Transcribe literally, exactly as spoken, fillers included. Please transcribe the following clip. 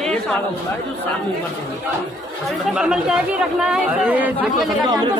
एक तागा होता है जो साल में एक बार चेंज होता है। अरे सर, संभल के भी रखना है। अरे जो तो समझो।